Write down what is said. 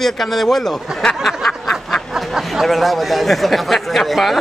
El carnet de vuelo. Es verdad, pues soy capaz.